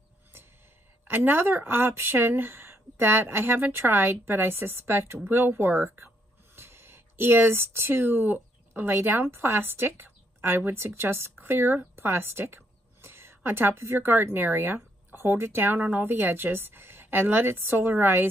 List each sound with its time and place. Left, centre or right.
1.0 s a woman's voice: right